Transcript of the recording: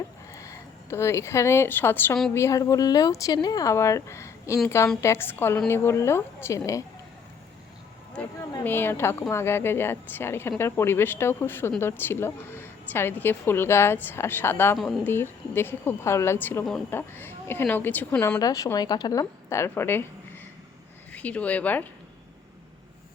তো এখানে সৎসঙ্গ বিহার বললেও চেনে, আবার income tax colony বললেও চেনে। তো মেয়ে আর ঠাকুমা আগে আগে যাচ্ছে। আর এখানকার পরিবেশটাও খুব সুন্দর ছিল, চারিদিকে ফুল গাছ আর সাদা মন্দির, দেখে খুব ভালো লাগছিল মনটা। এখানেও কিছুক্ষণ আমরা সময় কাটালাম, তারপরে ফিরবো এবার।